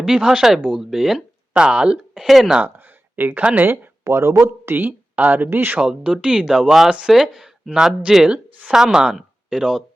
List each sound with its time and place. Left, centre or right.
0.0 s speech: centre
2.6 s a sound: right
3.4 s speech: right
3.7 s speech: right
5.8 s speech: centre